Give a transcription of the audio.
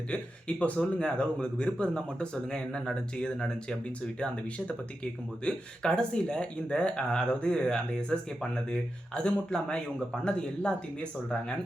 இப்போ சொல்லுங்க, அதாவது உங்களுக்கு விருப்பம் இருந்தா மட்டும் சொல்லுங்க, என்ன நடந்துச்சு, ஏது நடந்துச்சு அப்படின்னு சொல்லிட்டு அந்த விஷயத்த பத்தி கேட்கும்போது, கடைசியில இந்த அதாவது அந்த எஸ்எஸ்கே பண்ணது, அது மட்டும் இல்லாம இவங்க பண்ணது எல்லாத்தையுமே சொல்றாங்க.